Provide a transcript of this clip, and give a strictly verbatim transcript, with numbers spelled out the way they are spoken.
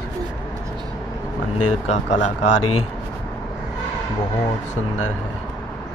मंदिर का कलाकारी बहुत सुंदर है।